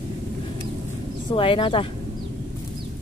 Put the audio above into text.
สวยเนาะจ้ะ